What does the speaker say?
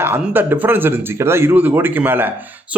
அந்த டிஃப்ரென்ஸ் இருந்துச்சு, கிட்டத்தட்ட 20 கோடிக்கு மேலே. ஸோ